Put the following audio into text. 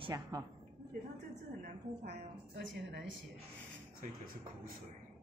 下哈。而且他这字很难铺排哦，而且很难写。这个是苦水。